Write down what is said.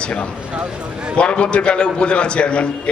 ছিলাম, পরবর্তীকালে উপজেলা চেয়ারম্যান।